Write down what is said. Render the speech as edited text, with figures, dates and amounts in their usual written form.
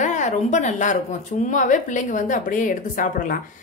ரொம்ப நல்லா இருக்கும். சும்மாவே பிள்ளைங்க வந்து அப்படியே எடுத்து சாப்பிடலாம்.